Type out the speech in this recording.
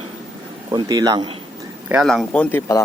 Konti lang. Kaya lang, konti pa lang.